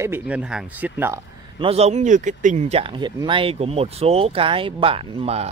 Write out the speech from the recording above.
Bị ngân hàng siết nợ. Nó giống như cái tình trạng hiện nay của một số cái bạn mà.